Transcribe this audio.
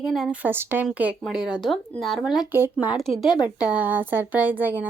ನಾನು first time cake ಮಾಡಿರೋದು. ನಾರ್ಮಲಾಗಿ ಕೇಕ್ ಮಾಡ್ತಿದ್ದೆ, ಬಟ್ ಸರ್ಪ್ರೈಸಾಗಿ.